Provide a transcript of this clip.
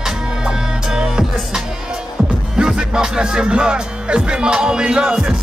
Listen. Music, my flesh and blood. It's been my only love since.